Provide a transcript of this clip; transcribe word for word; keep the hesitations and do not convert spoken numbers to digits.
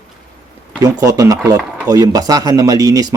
Yung cotton na cloth o yung basahan na malinis.